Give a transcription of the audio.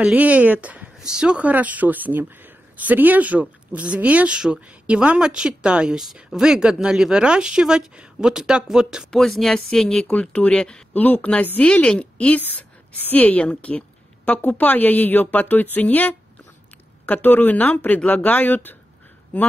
Болеет, все хорошо с ним. Срежу, взвешу и вам отчитаюсь, выгодно ли выращивать вот так вот в поздней осенней культуре лук на зелень из сеянки, покупая ее по той цене, которую нам предлагают в